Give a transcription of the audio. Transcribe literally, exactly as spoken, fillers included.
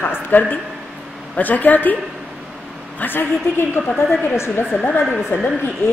दरखास्त कर दी। वजह क्या थी? वजह ये थी कि इनको पता था कि रसूलुल्लाह सल्लल्लाहु अलैहि वसल्लम की।